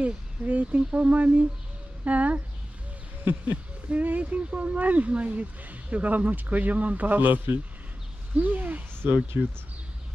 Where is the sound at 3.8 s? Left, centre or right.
Right.